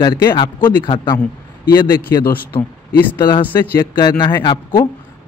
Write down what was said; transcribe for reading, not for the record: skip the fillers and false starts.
करके आपको दिखाता हूँ। ये देखिए दोस्तों, इस तरह से चेक करना है आपको।